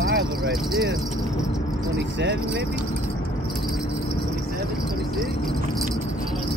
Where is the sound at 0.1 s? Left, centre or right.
Right.